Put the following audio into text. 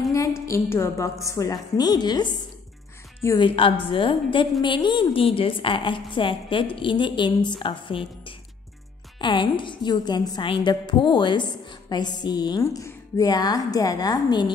Magnet into a box full of needles, you will observe that many needles are attracted in the ends of it. And you can find the poles by seeing where there are many.